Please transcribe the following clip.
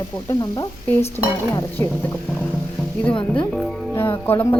போட்டு நம்ம பேஸ்ட் மாதிரி அரைச்சி எடுத்துக்க போகிறோம். இது வந்து குழம்புல.